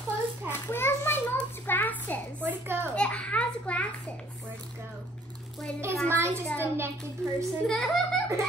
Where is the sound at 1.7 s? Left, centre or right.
Left.